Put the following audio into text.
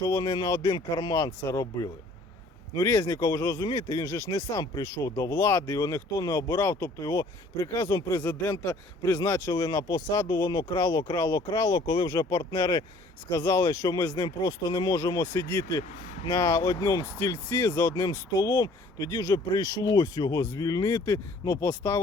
Вони на один карман це робили. Ну, Резніков, ви ж розумієте, він же ж не сам прийшов до влади, його ніхто не обирав, тобто його приказом президента призначили на посаду, воно крало, крало, крало. Коли вже партнери сказали, що ми з ним просто не можемо сидіти на одному стільці, за одним столом, тоді вже прийшлось його звільнити, но поставили.